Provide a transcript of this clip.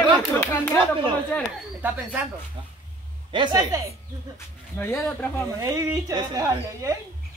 Está pensando. S. No hay de otra forma. Ey, bicho, ese salió bien.